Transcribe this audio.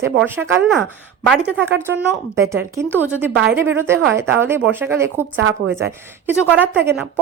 বর্ষাকাল না বাড়িতে থাকার জন্য বেটার, কিন্তু যদি বাইরে বেরোতে হয় তাহলে বর্ষাকালে খুব চাপ হয়ে যায়, কিছু করার থাকে না।